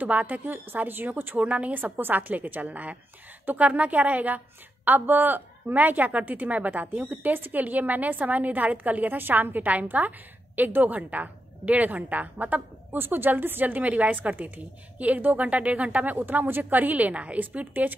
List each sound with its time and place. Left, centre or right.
0.0 s a woman's voice: right
7.3 s a woman's voice: right
7.6 s a woman's voice: right
12.9 s a woman's voice: right